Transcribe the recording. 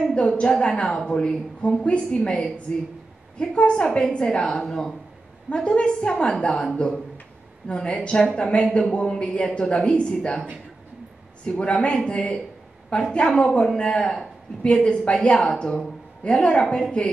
Già da Napoli, con questi mezzi, che cosa penseranno? Ma dove stiamo andando? Non è certamente un buon biglietto da visita. Sicuramente partiamo con il piede sbagliato. E allora perché?